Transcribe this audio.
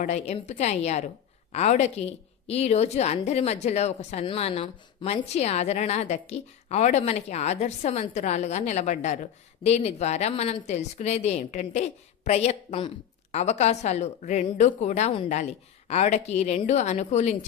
ఆవిడ ఎంపిక అయ్యారు. ఆవిడకి ఈరోజు అందరి మధ్యలో ఒక సన్మానం, మంచి ఆదరణ దక్కి ఆవిడ మనకి ఆదర్శవంతురాలుగా నిలబడ్డారు. దీని ద్వారా మనం తెలుసుకునేది ఏమిటంటే ప్రయత్నం, అవకాశాలు రెండూ కూడా ఉండాలి. ఆవిడకి రెండూ అనుకూలించాయి.